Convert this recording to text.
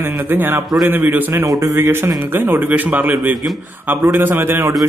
നിങ്ങൾക്ക് ഞാൻ അപ്ലോഡ് ചെയ്യുന്ന വീഡിയോസിന്റെ നോട്ടിഫിക്കേഷൻ നിങ്ങൾക്ക് നോട്ടിഫിക്കേഷൻ ബാറിൽ ലഭിക്കും. അപ്ലോഡ് ചെയ്യുന്ന സമയത്ത് നോട്ടിഫിക്കേഷൻ.